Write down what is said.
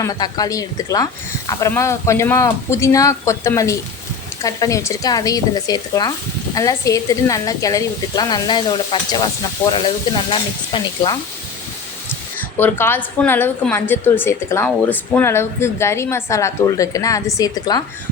நம்ம தக்காளியும் எடுத்துக்கலாம். அப்புறமா கொஞ்சமாக புதினா, கொத்தமல்லி கட் பண்ணி வச்சுருக்கேன், அதையும் இதில் சேர்த்துக்கலாம். நல்லா சேர்த்துட்டு நல்லா கிளறி விட்டுக்கலாம். நல்லா இதோட பச்சை வாசனை போகிற அளவுக்கு நல்லா மிக்ஸ் பண்ணிக்கலாம். ஒரு 1/4 ஸ்பூன் அளவுக்கு மஞ்சத்தூள் சேர்த்துக்கலாம். ஒரு ஸ்பூன் அளவுக்கு கறி மசாலா தூள் இருக்குன்னா அது சேர்த்துக்கலாம்.